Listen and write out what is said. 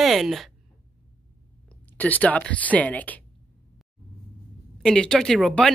Then to stop Sanic. And it's Dr. Robotnik.